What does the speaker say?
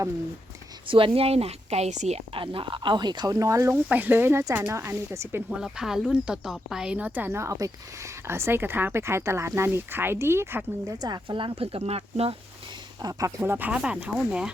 สวนใหญ่น่ะไก่สิเอาให้เขานอนลงไปเลยเนาะจ้ะเนาะอันนี้ก็สิเป็นโหระพารุ่นต่อๆไปเนาะจ้ะเนาะเอาไป ใส่กระถางไปขายตลาดนานี่ขายดีคักหนึงเด้อจ้ะฝรั่งเพิ่นก็มักเนาะ ผักโหระพาบ้านเฮาแหม